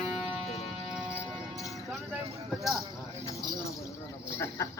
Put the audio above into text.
சொன்ன டைம் முடிஞ்சு போச்சா?